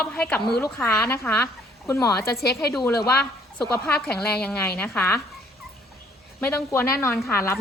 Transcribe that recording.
ให้กับมือลูกค้านะคะ คุณหมอจะเช็คให้ดูเลยว่าสุขภาพแข็งแรงยังไงนะคะ ไม่ต้องกลัวแน่นอนค่ะรับ